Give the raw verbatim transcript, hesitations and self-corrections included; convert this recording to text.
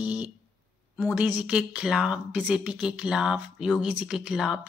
मोदी जी के खिलाफ, बीजेपी के खिलाफ, योगी जी के खिलाफ।